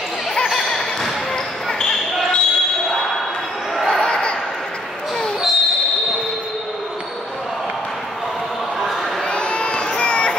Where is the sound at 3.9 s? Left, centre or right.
Left.